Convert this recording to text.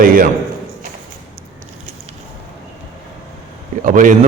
പറയുകയാണ്. അപ്പോൾ എന്ന്